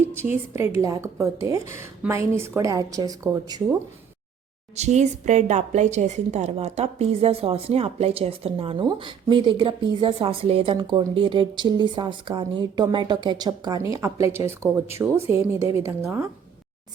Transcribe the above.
Cheese spread లేకపోతే mayonnaise కూడా add చేసుకోవచ్చు. Cheese spread apply చేసిన తర్వాత పిజ్జా సాస్ని అప్లై చేస్తున్నాను. మీ దగ్గర పిజ్జా సాస్ లేదనుకోండి, red chilli sauce కానీ టొమాటో కెచప్ కానీ అప్లై చేసుకోవచ్చు సేమ్ ఇదే విధంగా.